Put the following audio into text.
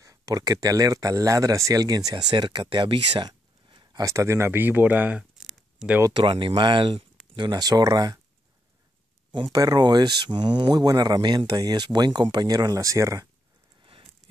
Porque te alerta, ladra si alguien se acerca, te avisa, hasta de una víbora, de otro animal, de una zorra. Un perro es muy buena herramienta y es buen compañero en la sierra.